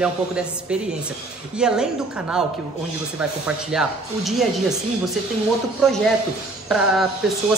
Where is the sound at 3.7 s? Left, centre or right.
Centre.